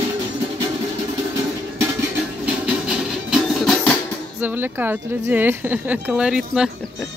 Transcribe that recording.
Завлекают людей колоритно.